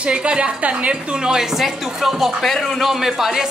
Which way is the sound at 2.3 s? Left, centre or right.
Centre.